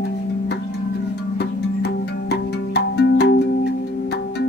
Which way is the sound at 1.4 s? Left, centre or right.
Left.